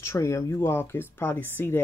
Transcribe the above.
Trim. You all can probably see that.